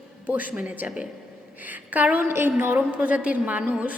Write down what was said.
পোষ মেনে যাবে। কারণ এই নরম প্রজাতির মানুষ।